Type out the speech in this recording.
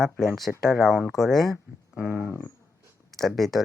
Plane শিটটা round করে তার ভিতরে।